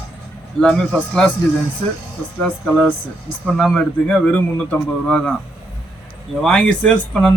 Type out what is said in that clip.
எல்லாமே first class designs, first class colours. Miss பண்ணாமல் எடுத்துங்க. வெறும் 350 ரூபா தான். நீங்கள் வாங்கி சேல்ஸ் பண்ண.